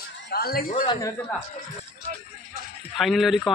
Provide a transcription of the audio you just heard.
Final.